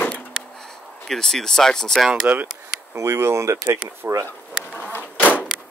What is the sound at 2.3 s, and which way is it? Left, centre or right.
Speech, right.